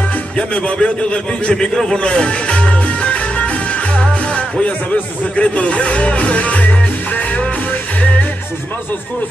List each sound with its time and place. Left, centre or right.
0.4 s a man's voice: centre